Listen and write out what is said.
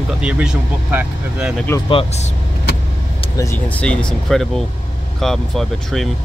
We've got the original book pack over there in the glove box, and as you can see, this incredible carbon fiber trim.